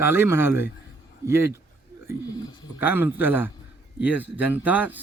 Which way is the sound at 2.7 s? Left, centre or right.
Centre.